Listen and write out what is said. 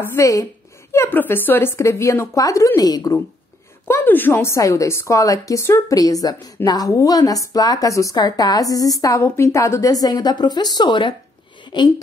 V. E a professora escrevia no quadro negro. Quando João saiu da escola, que surpresa! Na rua, nas placas, nos cartazes, estava pintado o desenho da professora. Em